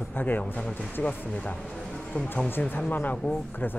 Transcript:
급하게 영상을 좀 찍었습니다. 좀 정신 산만하고 그래서.